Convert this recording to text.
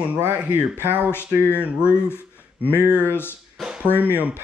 One right here, power steering, roof, mirrors, premium.